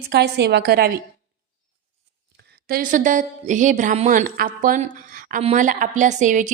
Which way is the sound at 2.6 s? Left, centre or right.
Right.